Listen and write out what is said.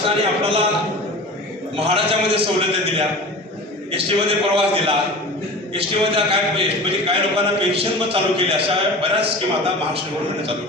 आणि आपल्याला म्हाडाच्यामध्ये सवलती दिल्या, STमध्ये प्रवास दिला, STमध्ये काय म्हणजे काय लोकांना पेन्शन पण चालू केले, अशा बऱ्याच स्कीम आता महाराष्ट्र गव्हर्नमेंटने चालू.